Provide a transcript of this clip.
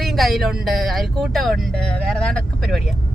കയ്യിലുണ്ട്, അയൽക്കൂട്ടമുണ്ട്, വേറെ ഏതാണ്ടൊക്കെ പരിപാടിയാണ്.